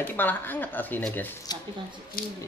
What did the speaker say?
Iki malah anget aslinya, guys. Tapi kan cilik.